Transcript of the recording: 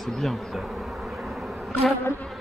C'est bien.